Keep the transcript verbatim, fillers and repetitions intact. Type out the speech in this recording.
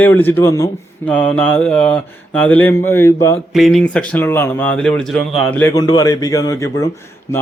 വിളിച്ചിട്ട് വന്നു. ആ, നാ- ആ, നാദിലയും ക്ലീനിങ് സെക്ഷനിലുള്ളതാണ്. നാദിലെ വിളിച്ചിട്ട് വന്നു. നാദിലെ കൊണ്ട് പറയിപ്പിക്കാൻ നോക്കിയപ്പോഴും.